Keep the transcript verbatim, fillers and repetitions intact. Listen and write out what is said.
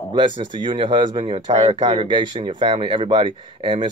Blessings to you and your husband, your entire Thank you. congregation, your family, everybody. And Miss